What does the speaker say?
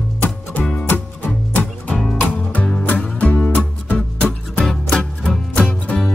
(no speech)